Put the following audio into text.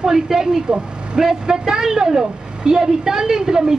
Politécnico, respetándolo y evitando intromisiones.